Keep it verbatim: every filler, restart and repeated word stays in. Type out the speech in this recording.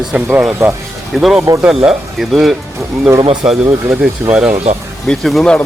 Centre ആണ് കേട്ടോ. ഇത് റോബോട്ടല്ല, ഇത് ഇവിടെ മസാജിന് നിൽക്കുന്ന ചേച്ചിമാരാണ് കേട്ടോ. ബീച്ചിൽ നിന്ന് നടന്ന്.